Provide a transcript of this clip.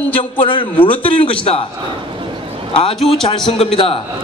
정권을 무너뜨리는 것이다. 아주 잘 쓴 겁니다.